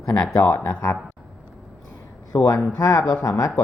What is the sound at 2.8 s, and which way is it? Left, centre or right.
Speech, left.